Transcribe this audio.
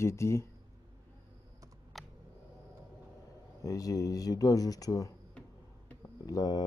J'ai dit, je dois juste la.